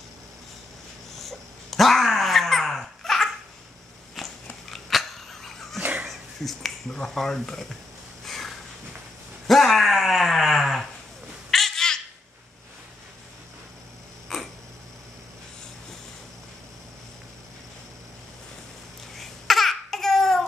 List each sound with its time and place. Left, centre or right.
1.1 s dog: centre
4.1 s biting: centre
5.8 s a sound: right
6.0 s speech: centre
8.3 s sniff: centre
9.5 s a sound: centre
11.5 s bird: centre
14.3 s a sound: centre
19.1 s babbling: centre